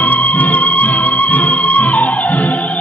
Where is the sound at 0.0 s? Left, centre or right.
Left.